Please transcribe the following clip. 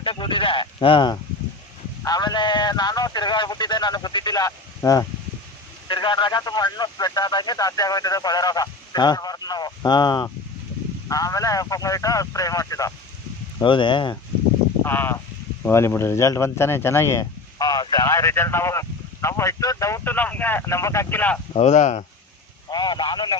ಕೂತಿದೆ. ಹಾಂ. ಆಮೇಲೆ ನಾನು ತಿರ್ಗಾಡ್ಬಿಟ್ಟಿದ್ದೆ, ನನಗೆ ಗೊತ್ತಿದ್ದಿಲ್ಲ. ಹಾಂ. ತಿರ್ಗಾಡ್ದಾಗ ತುಂಬ ಹಣ್ಣು ಸ್ಪ್ರೆಡ್ ಆದಂಗೆ ಜಾಸ್ತಿ ಆಗೋಯ್ತದೆ ಕೊಳೆ ರೋಗ. ನಾವು. ಹಾಂ. ಆಮೇಲೆ ಫಂಗೈಟ ಸ್ಪ್ರೇ ಮಾಡ್ತಿದ್ದ. ಹೌದೇ? ಹಾ. ಹೋಗ್ಲಿ ಬಿಡು, ರಿಸಲ್ಟ್ ಬಂತಾನೆ ಚೆನ್ನಾಗಿ. ಹಾ, ಚೆನ್ನಾಗಿ ರಿಸಲ್ಟ್. ನಾವು ಎಷ್ಟು ಡೌಟ್ ನಮ್ಗೆ ನಂಬಕ್ಕಾಗಿಲ್ಲ. ಹೌದಾ? ಹಾ, ನಾನು.